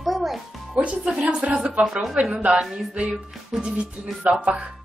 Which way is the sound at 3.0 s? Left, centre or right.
Right.